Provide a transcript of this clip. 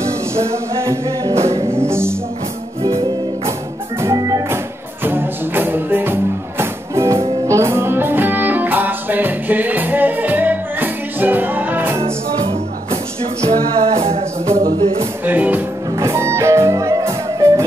Said a man can break his stone, tries another lick. Iceman can't break his ice, still tries another lick.